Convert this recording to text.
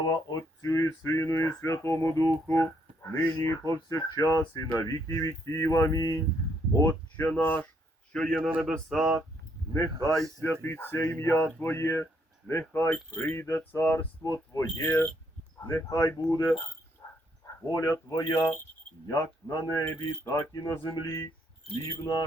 Отцю і Сину, і Святому Духу, нині і повсякчас, і на віки віків. Амінь. Отче наш, що є на небесах, нехай святиться ім'я Твоє, нехай прийде царство Твоє, нехай буде воля Твоя, як на небі, так і на землі. Хліб наш.